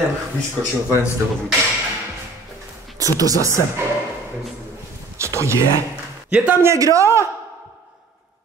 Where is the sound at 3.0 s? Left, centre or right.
Right.